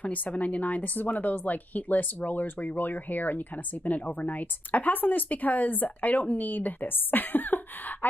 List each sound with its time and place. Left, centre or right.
0.0 s speech: left